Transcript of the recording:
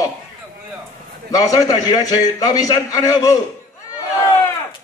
若有啥物代志来揣刘美山，按呢好无？